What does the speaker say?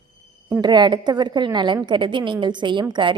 இன்று அடுத்தவர்கள் நலன் கருதி நீங்கள் செய்யும் காரியம்.